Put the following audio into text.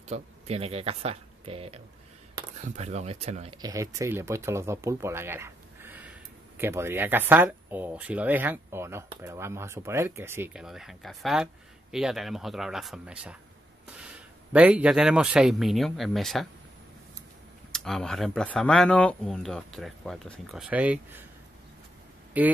Tiene que cazar. Que, perdón, este no es, es este y le he puesto los dos pulpos en la cara. Que podría cazar, o si lo dejan o no. Pero vamos a suponer que sí, que lo dejan cazar. Y ya tenemos otro abrazo en mesa. ¿Veis? Ya tenemos 6 minions en mesa. Vamos a reemplazar mano. 1, 2, 3, 4, 5, 6. Y